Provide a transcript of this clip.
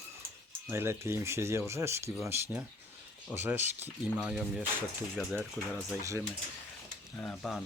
Najlepiej im się zje orzeszki właśnie. Orzeszki i mają jeszcze tu w wiaderku, zaraz zajrzymy. Banan.